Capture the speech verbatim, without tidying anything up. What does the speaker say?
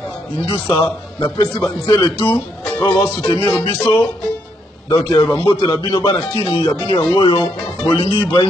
Indusa, napesi banzele tout oyo basoutenir biso. Donc bambote na bino bana kini ya bino yango oyo bolingi Ibrahim.